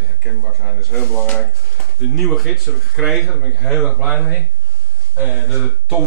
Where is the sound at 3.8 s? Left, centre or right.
Centre.